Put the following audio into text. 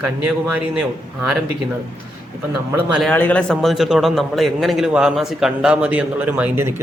കന്യാകുമാരിയിൽ നിന്നേ ആരംഭിക്കുന്നത്. ഇപ്പം നമ്മൾ മലയാളികളെ സംബന്ധിച്ചിടത്തോളം നമ്മൾ എങ്ങനെയെങ്കിലും വാരണാസി കണ്ടാൽ മതി എന്നുള്ളൊരു മൈൻഡ് നിൽക്കും.